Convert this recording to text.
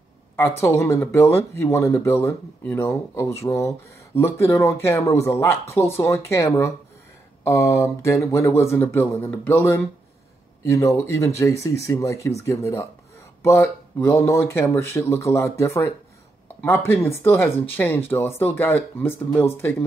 I told him in the building. He won in the building. You know, I was wrong. Looked at it on camera. It was a lot closer on camera than when it was in the building. In the building, you know, even JC seemed like he was giving it up. But we all know on camera shit look a lot different. My opinion still hasn't changed, though. I still got Mr. Mills taking